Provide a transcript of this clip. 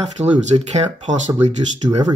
Have to lose. It can't possibly just do everything.